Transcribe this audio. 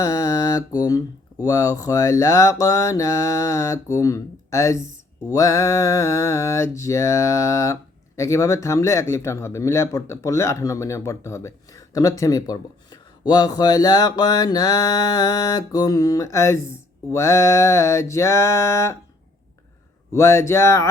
ওয়া খালাকনাকুম আজওয়াজা। একইভাবে থামলে এক লিপ টান হবে, মিলায় পড়লে 98 নিয়ম পড়তে হবে। তো আমরা থেমে পড়ব। ওয়া খালাকনাকুম আজওয়াজা।